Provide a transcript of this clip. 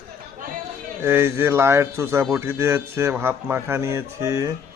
এই যে লাইয়ের চোচা বটি দিয়েছে, ভাত মাখা নিয়েছি।